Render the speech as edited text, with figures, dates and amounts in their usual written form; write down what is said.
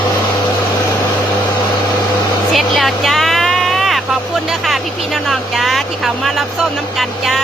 เสร็จแล้วจ้า ขอบคุณนะคะพี่ๆน้องๆจ้าที่เขามารับส้มน้ำกันจ้า